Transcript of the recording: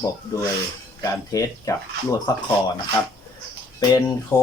บบโดยการ test กับลวดฟักคอนะครับ เป็นโค